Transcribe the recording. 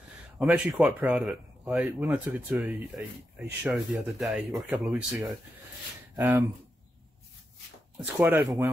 I'm actually quite proud of it. When I took it to a show the other day, or a couple of weeks ago, it's quite overwhelming.